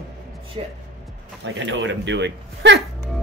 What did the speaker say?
Shit. Like I know what I'm doing.